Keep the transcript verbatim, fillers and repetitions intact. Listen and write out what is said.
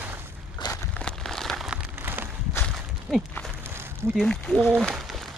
នេះមួយទៀតអូ។